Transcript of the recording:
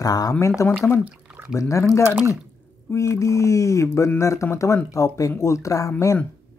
Ultraman teman-teman. Bener nggak nih? Widih, bener teman-teman, topeng Ultraman.